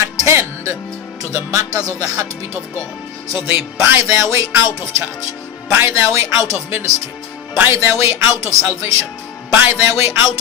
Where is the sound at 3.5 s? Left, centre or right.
Right.